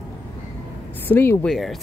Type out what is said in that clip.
Sleepwear.